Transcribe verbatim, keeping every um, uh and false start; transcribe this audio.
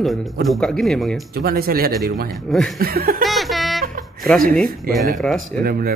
Kebuka gini emang ya. Coba nanti saya lihat ya di rumah ya. Keras ini, bahannya Iya, keras ya. Benar-benar.